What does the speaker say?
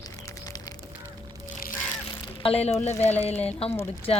காலையில் உள்ள வேலையிலெல்லாம் முடிச்சா.